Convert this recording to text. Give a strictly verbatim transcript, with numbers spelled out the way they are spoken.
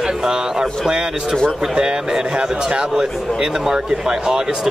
Uh, our plan is to work with them and have a tablet in the market by August of